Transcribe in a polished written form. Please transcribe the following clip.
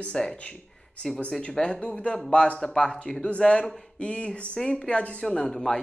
7. Se você tiver dúvida, basta partir do zero e ir sempre adicionando mais.